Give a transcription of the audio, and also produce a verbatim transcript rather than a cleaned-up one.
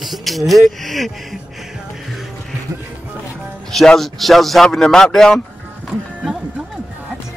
Shaz, Shaz is having the map down? No, no, I'm not.